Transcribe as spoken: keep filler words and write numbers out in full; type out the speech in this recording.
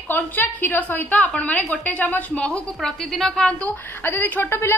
କଞ୍ଚା କ୍ଷୀର ସହିତ ଆପଣମାନେ ଗୋଟେ ଚାମଚ ମହୁକୁ ପ୍ରତିଦିନ ଖାଆନ୍ତୁ। ଆଉ ଯଦି ଛୋଟ ପିଲା।